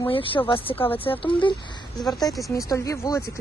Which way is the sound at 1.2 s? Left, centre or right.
Centre.